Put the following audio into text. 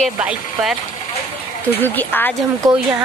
Bike पर, तो क्योंकि आज हमको यहाँ।